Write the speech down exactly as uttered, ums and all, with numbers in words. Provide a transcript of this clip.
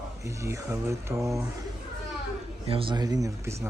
Їхали, то я взагалі не впізнав.